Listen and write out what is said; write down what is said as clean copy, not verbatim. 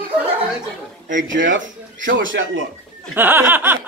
Hey, Jeff, show us that look.